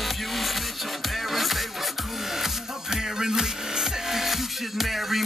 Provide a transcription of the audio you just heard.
Views, met your parents, they was cool. Apparently, said that you should marry.